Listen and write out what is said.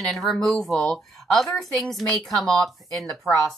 And removal, other things may come up in the process.